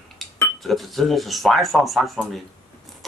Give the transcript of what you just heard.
这个真的是酸爽酸爽的。